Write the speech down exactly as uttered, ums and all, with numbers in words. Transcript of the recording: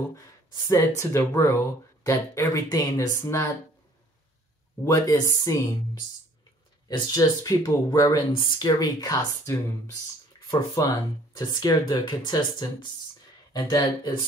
Said to the world that everything is not what it seems. It's just people wearing scary costumes for fun to scare the contestants, and that it's